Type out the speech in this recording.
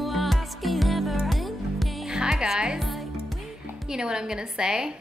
Hi guys. You know what I'm gonna say.